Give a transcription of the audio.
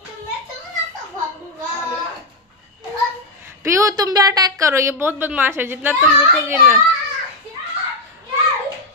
पीहू तुम भी अटैक करो, ये बहुत बदमाश है, जितना तुम रुकोगे ना।